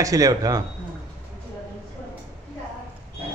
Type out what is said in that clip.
Layout. ಹಾಂ.